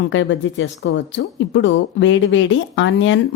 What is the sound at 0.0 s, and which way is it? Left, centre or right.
Speech, left.